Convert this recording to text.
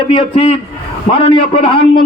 দিয়েছি। মাননীয় প্রধানমন্ত্রী।